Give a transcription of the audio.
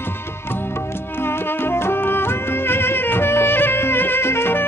(no speech)